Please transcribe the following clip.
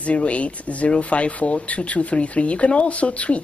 080542233. You can also tweet.